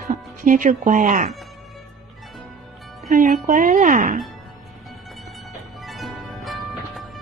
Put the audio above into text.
今天真乖呀，汤圆乖啦。